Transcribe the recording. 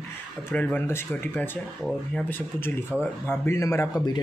अप्रैल 1 का security patch है। और यहाँ पे सब कुछ जो लिखा हुआ है, हाँ बिल्ड नंबर आपका बीटा।